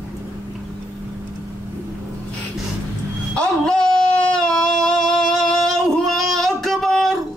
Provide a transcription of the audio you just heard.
الله أكبر.